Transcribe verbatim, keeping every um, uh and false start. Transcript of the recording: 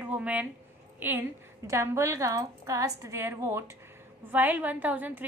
Women in Jambhulgaon cast their vote, while one thousand three.